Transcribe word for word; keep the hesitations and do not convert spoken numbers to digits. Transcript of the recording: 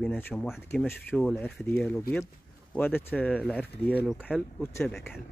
بيناتهم، واحد كما شفتوا العرف ديالو بيض، وهذا العرف ديالو كحل والتابع كحل.